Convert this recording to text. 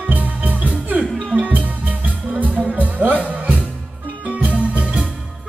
เฮ้ย